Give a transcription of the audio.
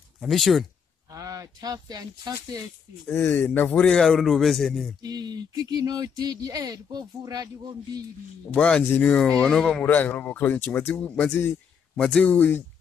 Amishoni. Ah, tough and toughest. Ndavurika kuti ndikupezeni. Kikinotidi tipovuradi kwambiri. Bwanji niyo panopa murani panopa kukhala chimwe mwadzi.